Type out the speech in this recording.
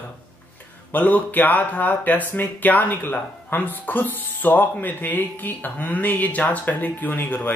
मतलब वो क्या था, टेस्ट में क्या निकला, हम खुद शौक में थे कि हमने ये जांच पहले क्यों नहीं करवाई।